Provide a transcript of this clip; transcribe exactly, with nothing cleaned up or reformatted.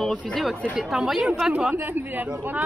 Refusé ou accepté. T'as envoyé ou pas, toi?